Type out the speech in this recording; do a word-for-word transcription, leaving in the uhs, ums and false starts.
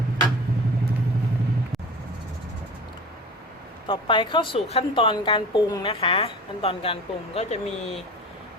ต่อไปเข้าสู่ขั้นตอนการปรุงนะคะ ขั้นตอนการปรุงก็จะมี